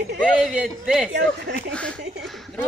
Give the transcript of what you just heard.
9, 10.